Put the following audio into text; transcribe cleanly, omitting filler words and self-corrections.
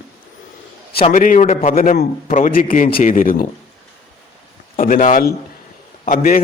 ശമര്യയുടെ പതനം പ്രവചിക്കുകയും ചെയ്തിരുന്നു. അതിനാൽ അദ്ദേഹം.